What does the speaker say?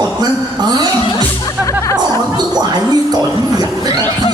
นะ อ๋อ อ๋อ สวายนี่ต่อที่อยาก